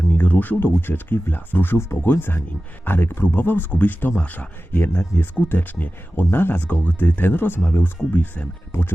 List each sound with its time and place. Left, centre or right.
0.2 s speech: left
4.7 s speech: left